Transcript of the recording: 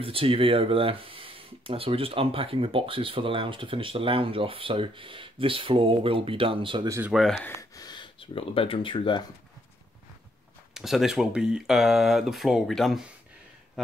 The TV over there. So we're just unpacking the boxes for the lounge to finish the lounge off. So this floor will be done. So this is where, so we've got the bedroom through there. So this will be, the floor will be done.